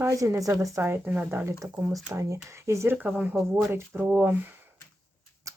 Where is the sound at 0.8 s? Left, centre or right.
Right.